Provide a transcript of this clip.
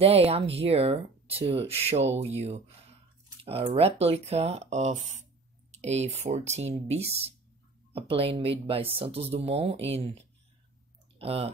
Today I'm here to show you a replica of a 14 bis, a plane made by Santos Dumont in